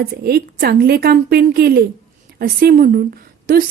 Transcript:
एक चांगले काम पण केले, असे म्हणून तो.